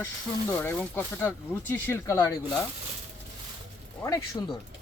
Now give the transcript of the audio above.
সুন্দর এবং কতটা রুচিশীল কালার, এগুলা অনেক সুন্দর।